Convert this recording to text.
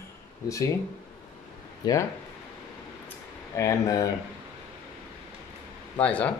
You see? Yeah? And nice, huh?